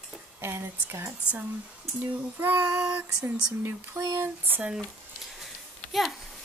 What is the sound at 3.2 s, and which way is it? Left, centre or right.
Speech, right.